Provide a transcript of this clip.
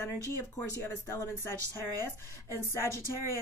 Energy. Of course, you have a stellium in Sagittarius, and Sagittarius